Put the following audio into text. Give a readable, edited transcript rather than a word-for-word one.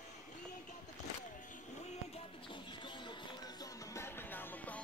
We ain't got the cash, we ain't got the change. Gonna put us on the map, and I'm a.